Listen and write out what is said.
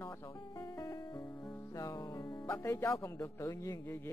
No rồi. Sao bác thấy cháu không được tự nhiên vậy?